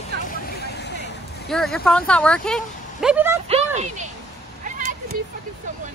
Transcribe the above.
Your phone's not working? Maybe that's good. I had to be fucking someone.